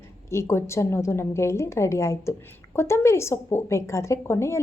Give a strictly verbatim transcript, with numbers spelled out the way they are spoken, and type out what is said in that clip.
ಈ ಗೊಜ್ಜು ಅನ್ನೋದು ನಮಗೆ ಇಲ್ಲಿ ರೆಡಿ ಆಯಿತು. ಕೊತ್ತಂಬರಿ ಸೊಪ್ಪು ಬೇಕಾದರೆ ಕೊನೆಯಲ್ಲಿ.